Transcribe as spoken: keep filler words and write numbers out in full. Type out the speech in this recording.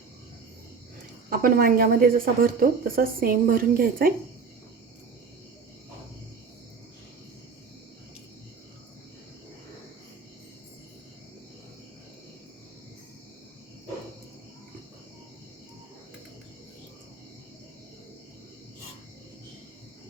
आपण वांग्यामध्ये जसा भरतो तसा सेम भरून घ्यायचा आहे.